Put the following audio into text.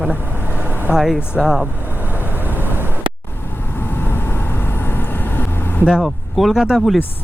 মানে ভাই সাব। দেখো কলকাতা পুলিশ।